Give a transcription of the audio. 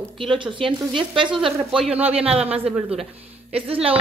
Kilo 800, 10 pesos de repollo, no había nada más de verdura. Esta es la